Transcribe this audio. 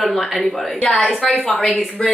On like anybody. Yeah, it's very flattering. It's really,